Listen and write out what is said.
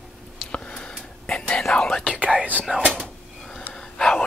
And then I'll let you guys know how.